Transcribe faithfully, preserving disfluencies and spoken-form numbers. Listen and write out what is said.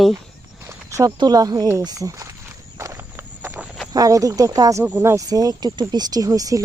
সব তোলা হয়ে গেছে। আর এদিক দিয়ে কাজও গুনাইছে, একটু একটু বৃষ্টি হয়েছিল।